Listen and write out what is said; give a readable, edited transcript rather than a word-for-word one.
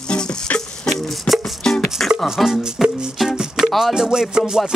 All the way from what?